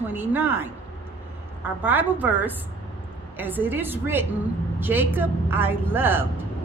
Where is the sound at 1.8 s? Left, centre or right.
Centre.